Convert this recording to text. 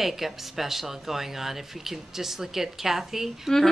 Makeup special going on. If you can just look at Kathy, her